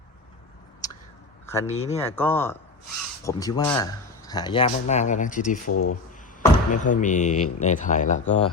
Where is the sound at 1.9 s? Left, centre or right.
Centre; by 5.7 s left.